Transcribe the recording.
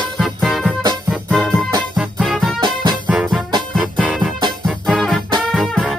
(no speech)